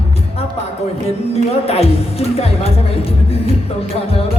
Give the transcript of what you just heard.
อ้าปากก็เห็นเนื้อไก่ กินไก่มาใช่ไหม ต้องการอะไร